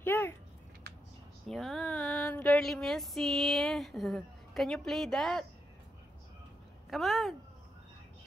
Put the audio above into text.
Here. Yan, girly Missy. Can you play that? Come on.